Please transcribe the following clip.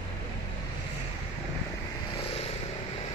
(no speech)